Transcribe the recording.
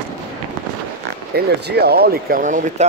Energia eolica, una novità.